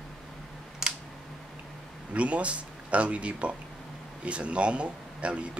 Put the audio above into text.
Lumos LED bulb is a normal LED.